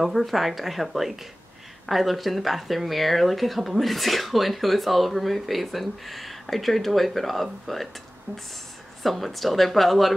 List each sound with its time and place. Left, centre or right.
0.0 s speech: centre
8.3 s a sound: right
9.0 s speech: centre